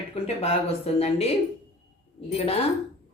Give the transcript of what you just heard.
పెట్టుకుంటే బాగా వస్తుందండి. ఇక్కడ.